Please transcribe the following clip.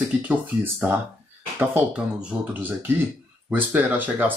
Aqui que eu fiz, tá? Tá faltando os outros aqui. Vou esperar chegar.